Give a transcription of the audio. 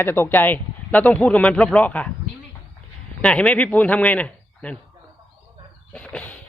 จะตกใจ เราต้องพูดกับมันเพราะๆค่ะ น่ะเห็นไหมพี่ปูนทำไงนะนั่น